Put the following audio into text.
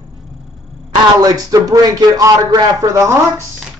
Alex DeBrincat autograph for the Hawks.